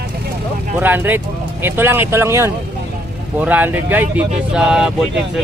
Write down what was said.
400. Ito lang yun. 400 guys dito sa Voltage.